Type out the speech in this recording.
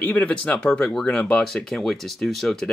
Even if it's not perfect, we're going to unbox it. Can't wait to do so today.